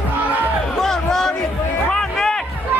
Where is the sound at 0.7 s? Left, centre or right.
Centre.